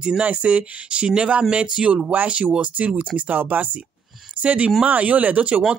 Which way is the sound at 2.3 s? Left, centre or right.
Right.